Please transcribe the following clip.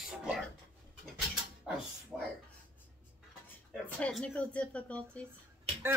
Swear. I swear. Technical difficulties.